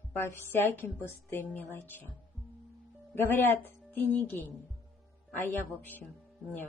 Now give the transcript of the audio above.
По всяким пустым мелочам. Говорят, ты не гений, а я, в общем, не.